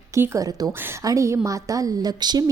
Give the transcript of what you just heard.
नक्की करतो आणि माता लक्ष्मी.